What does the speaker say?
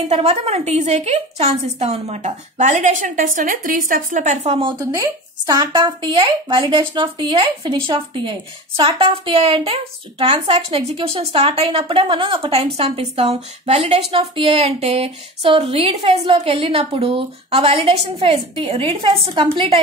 తర్వాత మనం టీజేకి ఛాన్స్ ఇస్తాం అనమాట. వాలిడేషన్ టెస్ట్ అనేది 3 స్టెప్స్ లో పెర్ఫార్మ్ అవుతుంది. Start of TI, validation of TI, finish of TI. Start of TI అంటే transaction execution start అయినప్పుడే మనం ఒక టైం స్టాంప్ ఇస్తాం. Validation of TI అంటే so read phase లోకి వెళ్ళినప్పుడు ఆ validation phase, read phase complete.